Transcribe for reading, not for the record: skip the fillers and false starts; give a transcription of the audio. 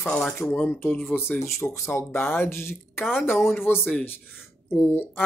Falar que eu amo todos vocês, estou com saudade de cada um de vocês. O